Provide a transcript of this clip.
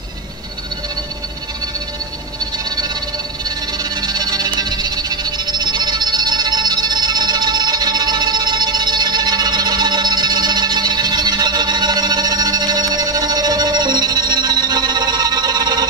(no speech)